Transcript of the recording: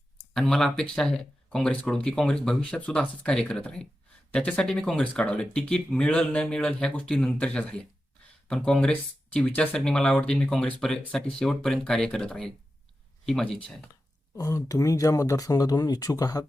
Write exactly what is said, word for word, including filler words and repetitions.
आणि मला अपेक्षा आहे काँग्रेसकडून की काँग्रेस भविष्यात सुद्धा असंच कार्य करत राहील. त्याच्यासाठी मी काँग्रेस काढवले. तिकीट मिळेल न मिळेल ह्या गोष्टी नंतरच्या झाल्या, पण काँग्रेसची विचारसरणी मला आवडते. मी काँग्रेससाठी शेवटपर्यंत कार्य करत राहील, ही माझी इच्छा आहे. अ, तुम्ही ज्या मतदारसंघातून इच्छुक आहात.